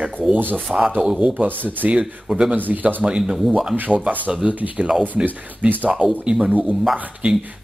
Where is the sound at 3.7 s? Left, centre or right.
Right.